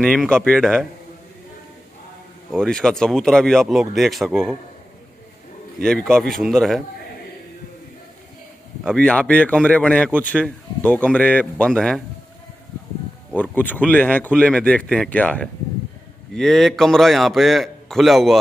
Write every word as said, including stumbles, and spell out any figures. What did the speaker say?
नीम का पेड़ है और इसका चबूतरा भी आप लोग देख सको हो, ये भी काफ़ी सुंदर है। अभी यहाँ पे ये कमरे बने हैं, कुछ दो कमरे बंद हैं और कुछ खुले हैं। खुले में देखते हैं क्या है। ये एक कमरा यहाँ पे खुला हुआ।